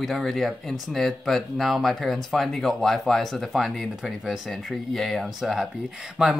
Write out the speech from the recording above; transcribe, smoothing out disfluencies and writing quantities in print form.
We don't really have internet, but now my parents finally got Wi-Fi, so they're finally in the 21st century. Yay, I'm so happy. My